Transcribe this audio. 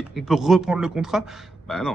On peut reprendre le contrat? Bah non.